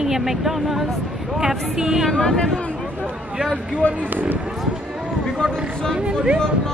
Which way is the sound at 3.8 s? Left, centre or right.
Left.